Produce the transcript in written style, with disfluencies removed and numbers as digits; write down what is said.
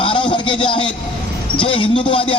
सारखे जे आहेत, जे हिंदुत्ववादी.